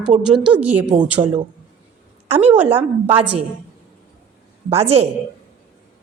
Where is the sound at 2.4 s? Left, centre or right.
Centre.